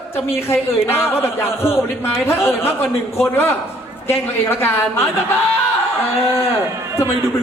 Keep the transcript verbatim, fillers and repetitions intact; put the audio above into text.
จะมีใครเอ่ยนามว่าแบบอยากคู่กับริทไหมถ้าเอ่ยมากกว่าหนึ่งคนก็แย่งตัวเองละกัน อาจจะบ้า เออ ทำไมดูเป็น